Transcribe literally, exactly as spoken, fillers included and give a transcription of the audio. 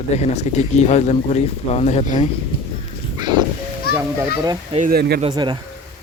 দেখেন আজকে কি কি ফাজলাম করি ফ্লাওয়ারের সাথে আমি যাবো। তারপরে এই দেখেন করতেছে এরা।